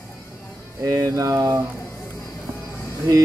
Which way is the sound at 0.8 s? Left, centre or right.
Right.